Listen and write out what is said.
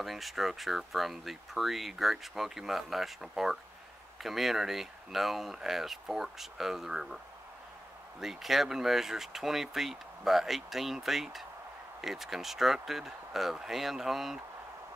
Structure from the pre-Great Smoky Mountain National Park community known as Forks of the River. The cabin measures 20 feet by 18 feet. It's constructed of hand-honed